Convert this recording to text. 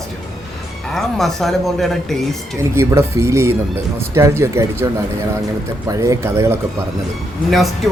ആ മസാല ബോണ്ടയുടെ ടേസ്റ്റ് എനിക്ക് ഇവിടെ ഫീൽ ചെയ്യുന്നുണ്ട്. നൊസ്റ്റാൾജിയൊക്കെ അടിച്ചുകൊണ്ടാണ് ഞാൻ അങ്ങനത്തെ പഴയ കഥകളൊക്കെ പറഞ്ഞത്. നെക്സ്റ്റ്.